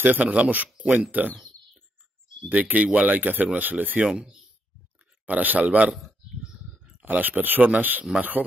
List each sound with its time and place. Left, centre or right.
0.2 s speech: right
2.5 s speech: right
4.1 s speech: centre
5.2 s speech: right
5.9 s speech: centre
6.4 s speech: right